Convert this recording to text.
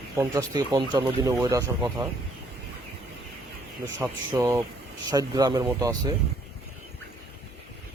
50 থেকে 55 দিনে ওয়েট আসার কথা। 760 গ্রামের মতো আছে।